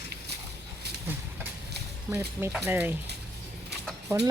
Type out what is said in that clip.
มืดมิดเลย ฝน